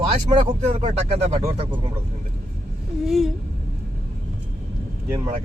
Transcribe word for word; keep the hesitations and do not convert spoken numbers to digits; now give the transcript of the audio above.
Wash ಮಾಡಕ್ ಹೋಗ್ತೀವಿ ಅನ್ಕೊಂಡು ಟಕ್ ಅಂತ ಡೋರ್ ತಗ ಕೂತ್ಕೊಂಡ್ಬಿಡೋದು ಹಿಂದೆ. ಏನ್ ಮಾಡಕ್.